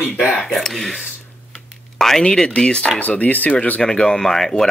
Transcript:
Back at least. I needed these two, so these two are just going to go in my what